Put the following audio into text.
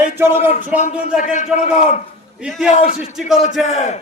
এই জনগণ, সুনামগঞ্জ একের জনগণ ইতিহাস সৃষ্টি করেছে।